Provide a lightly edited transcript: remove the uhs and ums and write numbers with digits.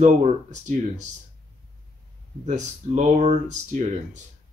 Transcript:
Slower students. The slower student.